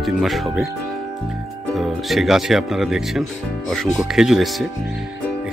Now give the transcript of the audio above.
3 মাস হবে। তো সে গাছে আপনারা দেখছেন অসংখ্য খেজুর এসছে।